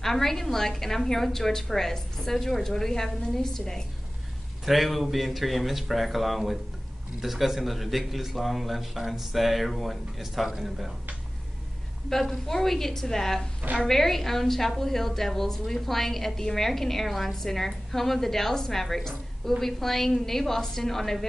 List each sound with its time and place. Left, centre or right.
0.0 s a woman's voice: centre
4.6 s speech: centre
12.1 s a woman's voice: centre